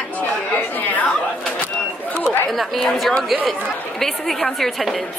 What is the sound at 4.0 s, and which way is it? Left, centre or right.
Speech, centre.